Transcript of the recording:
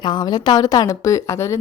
രാവിലത്തെ ആ ഒരു തണുപ്പ് അതൊരു